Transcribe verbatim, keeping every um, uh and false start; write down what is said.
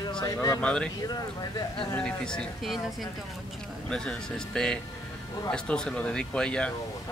Sagrada Madre, y es muy difícil. Sí, lo siento mucho. Gracias, este, esto se lo dedico a ella.